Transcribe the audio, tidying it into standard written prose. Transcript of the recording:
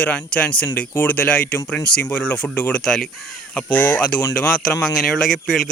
കയറാൻ ചാൻസ് ഉണ്ട്, കൂടുതലായിട്ടും പ്രിൻസിയും പോലുള്ള ഫുഡ് കൊടുത്താൽ. അപ്പോൾ അതുകൊണ്ട് മാത്രം അങ്ങനെയുള്ള ഗപ്പികൾക്ക്.